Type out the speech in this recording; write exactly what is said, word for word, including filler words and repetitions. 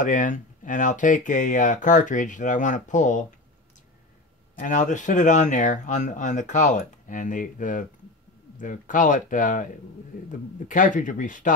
In, and I'll take a uh, cartridge that I want to pull, and I'll just sit it on there on on the collet, and the the the collet, uh, the, the cartridge will be stopped.